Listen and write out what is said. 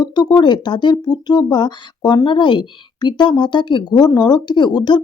করে তাদের পুত্র বা কন্যারাই পিতা মাতাকে ঘোর নরক থেকে উদ্ধার।